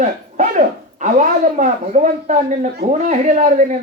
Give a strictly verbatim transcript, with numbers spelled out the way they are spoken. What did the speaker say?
ಹೌದು. ಅವಾಗ ಮ- ಭಗವಂತ ನಿನ್ನ ಖೂನ ಹಿಡಿಲಾರದೆ ನಿನ್ನ.